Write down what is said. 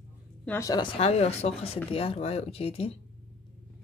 Maasha Allah asxaabi, waa soo qasa, diyaar waayo, ujeediin.